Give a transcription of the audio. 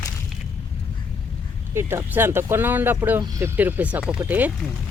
ఈ టబ్స్ ఎంత కొన్నామండి అప్పుడు? 50 రూపీస్ ఒక్కొక్కటి.